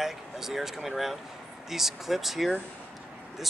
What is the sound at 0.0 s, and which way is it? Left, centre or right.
Speech, centre.